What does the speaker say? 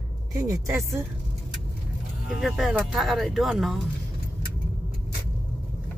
Thế nhỉ, chạy xứ. Cái bé là thay ở đây đua nó.